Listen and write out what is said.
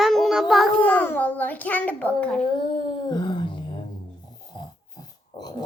Ben buna bakmam vallahi. Kendi bakar.